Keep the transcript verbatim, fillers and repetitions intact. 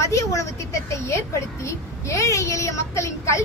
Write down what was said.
மதிய உணவு திட்டத்தை ஏற்படுத்தி ஏழை எளிய மக்களின் கல்வி.